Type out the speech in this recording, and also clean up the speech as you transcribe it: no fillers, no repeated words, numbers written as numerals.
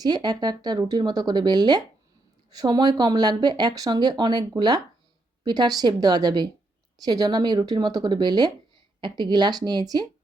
একটা একটা রুটির মতো করে বেললে সময় কম লাগবে, একসঙ্গে অনেকগুলা পিঠার শেপ দেওয়া যাবে। সেজন্য আমি রুটির মতো করে বেলে একটি গিলাস নিয়েছি।